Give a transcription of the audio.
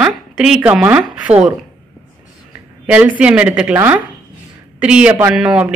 3, 4. LCM எடுத்துக்கலாம். 3 பண்ணோம்.